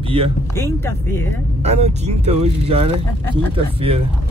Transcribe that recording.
Quinta-feira. Ah, não, quinta hoje já, né? Quinta-feira.